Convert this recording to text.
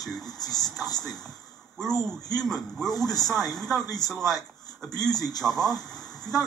It's disgusting. We're all human. We're all the same. We don't need to, like, abuse each other. If you don't